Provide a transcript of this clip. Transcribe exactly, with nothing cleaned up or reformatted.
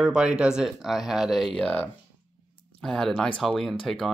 Everybody does it. I had a uh, I had a nice Holly take on.